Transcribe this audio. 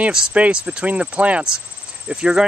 Of space between the plants. If you're going